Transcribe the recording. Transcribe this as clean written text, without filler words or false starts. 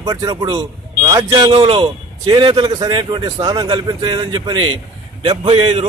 ఏర్పరిచినప్పుడు రాజ్యాంగంలో చేనేతలకు సరైనటువంటి స్థానం కల్పించలేదని చెప్పని 75.